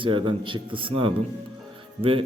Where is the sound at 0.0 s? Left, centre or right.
Right.